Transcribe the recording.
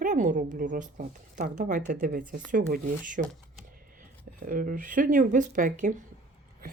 Прямо роблю розклад. Так, давайте дивитися. Сьогодні що? Сьогодні в безпеки.